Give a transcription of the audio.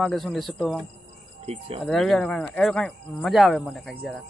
વાગે સુધી સુતો હું. ઠીક છે. રવિવારે કાંઈ એરો કાંઈ મજા આવે મને કાંઈ જરાક.